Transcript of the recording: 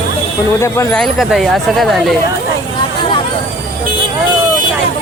पण उद्या पण राहील का ताई? असं काय झाले?